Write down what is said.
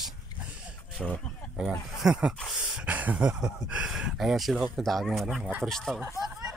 So, ayan. Ayan sila, oh, ang daming ano, mga turista oh.